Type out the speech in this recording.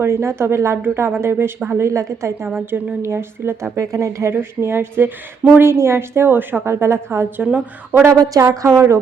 করি না, তবে লাড্ডুটা আমাদের বেশ ভালোই লাগে, তাই আমার জন্য নিয়ে আসছিল। তারপর এখানে ঢেঁড়স নিয়ে আসছে, মুড়ি নিয়ে আসছে ও সকালবেলা খাওয়ার জন্য। ওর আবার চা খাওয়ার।